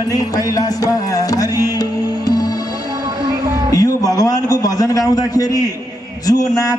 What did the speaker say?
कैलाशमा हरि। यो भगवानको भजन गाउँदाखेरि जो नाच।